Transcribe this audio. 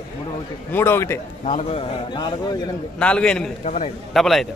31 31 4 4 8 48 55 55.